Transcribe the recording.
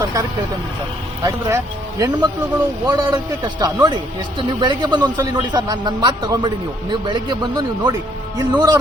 ಸರ್ಕಾರಕ್ಕೆ ಕೇಳ್ಕೊಂತೀನಿ ಸರ್. ಯಾಕಂದ್ರೆ ಹೆಣ್ಮಕ್ಳುಗಳು ಓಡಾಡೋಕ್ಕೆ ಕಷ್ಟ. ನೋಡಿ ಎಷ್ಟು, ನೀವು ಬೆಳಗ್ಗೆ ಬಂದು ಒಂದ್ಸಲಿ ನೋಡಿ ಸರ್. ನಾನು ನನ್ನ ಮಾತು ತಗೊಂಬೇಡಿ ನೀವು. ನೀವು ಬೆಳಗ್ಗೆ ಬಂದು ನೀವು ನೋಡಿ, ಇಲ್ಲಿ ನೂರಾರು.